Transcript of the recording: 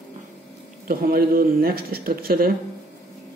तो हमारी जो नेक्स्ट स्ट्रक्चर है।